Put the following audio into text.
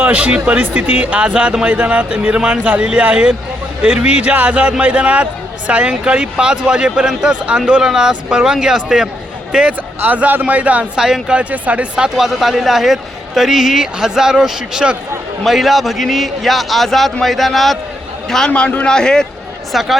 अशी परिस्थिती आझाद मैदानात निर्माण झालेली आहे. एरवी ज्या आझाद मैदानात सायंकाळी 5 वाजेपर्यंतच आंदोलनास परवानगी असते, तेच आझाद मैदान सायंकाळचे 7:30 वाजत आलेले आहेत. तरीही हजारो शिक्षक, महिला भगिनी या आझाद मैदानात ठाण मांडून आहेत. सकाळी.